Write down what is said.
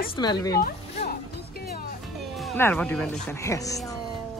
Häst, Melvin? När var du en liten häst?